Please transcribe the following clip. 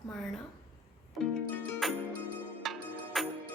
Smyrna.